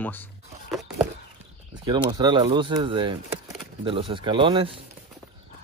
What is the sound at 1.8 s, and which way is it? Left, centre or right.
Speech, centre.